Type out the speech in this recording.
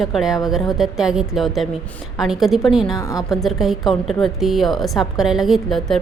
कड्या वगैरे होत्या त्या घेतल्या होत्या मी. आणि कधी पण आहे ना, आपण जर काही काउंटरवरती साफ करायला घेतलं तर.